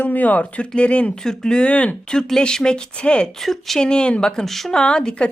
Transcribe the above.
Türklerin, Türklüğün, Türkleşmekte, Türkçenin, bakın şuna dikkat.